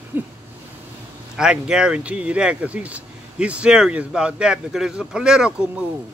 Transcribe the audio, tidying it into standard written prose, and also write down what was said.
I can guarantee you that, because he's serious about that, because it's a political move.